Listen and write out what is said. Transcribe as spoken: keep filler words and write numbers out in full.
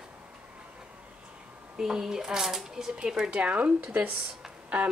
The uh, piece of paper down to this um,